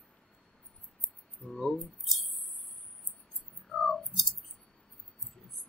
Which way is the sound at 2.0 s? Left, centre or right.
Centre.